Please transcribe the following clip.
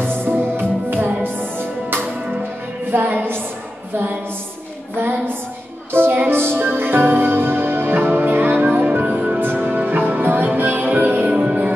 Vals, vals, vals, vals, chiar și când ne-am oprit, noi mereu.